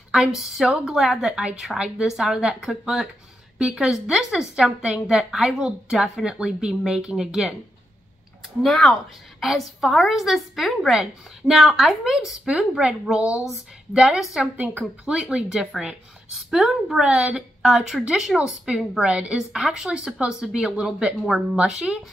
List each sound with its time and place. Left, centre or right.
0.1 s a woman's voice: centre
8.6 s a woman's voice: centre
13.9 s a woman's voice: centre
14.6 s speech: right
15.0 s a woman's voice: centre